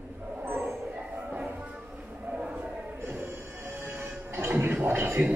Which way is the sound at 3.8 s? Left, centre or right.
Right.